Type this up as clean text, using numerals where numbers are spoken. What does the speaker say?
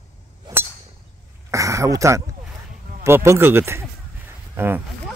아, 우탄. 벙커 같아. 어.